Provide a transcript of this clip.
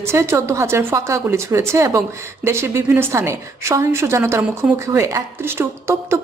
14,000 ফাঁকা গুলি ছুড়েছে এবং দেশের বিভিন্ন স্থানে সহিংস জনতার মুখোমুখি হয়ে 31টি উত্তপ্ত।